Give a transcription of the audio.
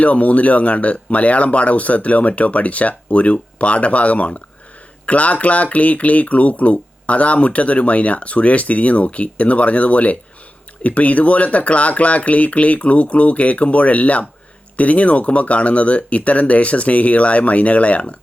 മൂന്നിലോ എങ്ങാണ്ട് മലയാളം പാഠപുസ്തകത്തിലോ മറ്റോ പഠിച്ച ഒരു പാഠഭാഗമാണ്. ക്ലാ ക്ലാ ക്ലീ ക്ലീ ക്ലൂ ക്ലൂ, അതാ മുറ്റത്തൊരു മൈന, സുരേഷ് തിരിഞ്ഞു നോക്കി എന്ന് പറഞ്ഞതുപോലെ ഇപ്പം ഇതുപോലത്തെ ക്ലാ ക്ലാ ക്ലീ ക്ലീ ക്ലൂ ക്ലൂ കേൾക്കുമ്പോഴെല്ലാം തിരിഞ്ഞു നോക്കുമ്പോൾ കാണുന്നത് ഇത്തരം ദേശസ്നേഹികളായ മൈനകളെയാണ്.